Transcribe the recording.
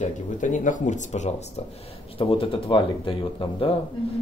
Вытягивают они. Нахмурьтесь, пожалуйста, что вот этот валик дает нам, да.